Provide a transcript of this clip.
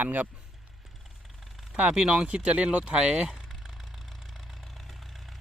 ครับ ถ้าพี่น้องคิดจะเล่นรถไถ